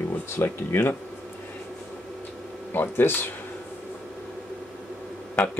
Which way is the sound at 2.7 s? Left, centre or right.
Left.